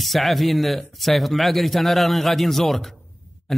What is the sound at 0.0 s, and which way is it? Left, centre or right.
A man's voice, centre.